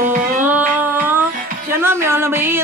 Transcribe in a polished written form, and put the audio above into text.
Yo no me olvido.